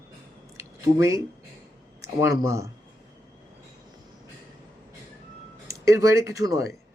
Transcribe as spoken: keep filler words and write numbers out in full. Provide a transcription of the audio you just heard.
তুমি আমার মা, এর বাইরে কিছু নয়।